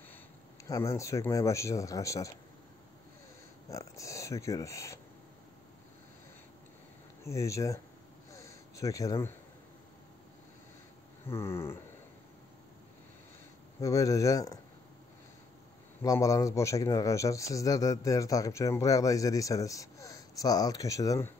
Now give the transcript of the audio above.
Hemen sökmeye başlayacağız arkadaşlar. Evet, söküyoruz. İyice sökelim. Ve böylece lambalarınız boşa gitmiyor arkadaşlar. Sizler de değerli takipçilerim, buraya kadar izlediyseniz sağ alt köşeden.